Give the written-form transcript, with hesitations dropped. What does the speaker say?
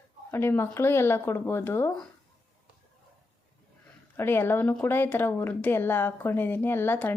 ನೋಡಿ, ಮಕ್ಕಳಿಗೆಲ್ಲ ಕೊಡ್ಬೋದು. ನೋಡಿ, ಎಲ್ಲವನ್ನು ಕೂಡ ಈ ಥರ ಹುರಿದು ಎಲ್ಲ ಹಾಕ್ಕೊಂಡಿದ್ದೀನಿ. ಎಲ್ಲ.